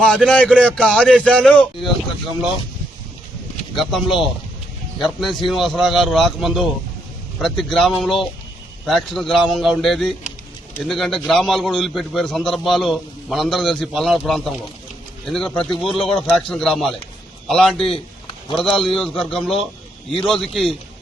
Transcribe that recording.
మా అధినాయకుల యొక్క ఆదేశాలు. నియోజకవర్గంలో గతంలో యరపతినేని శ్రీనివాసరావు గారు రాకముందు ప్రతి గ్రామంలో ఫ్యాక్షన్ గ్రామంగా ఉండేది. ఎందుకంటే గ్రామాలు కూడా వదిలిపెట్టిపోయిన సందర్భాలు మనందరం తెలిసి పల్నాడు ప్రాంతంలో. ఎందుకంటే ప్రతి ఊర్లో కూడా ఫ్యాక్షన్ గ్రామాలే. అలాంటి గురజాల నియోజకవర్గంలో ఈ రోజుకి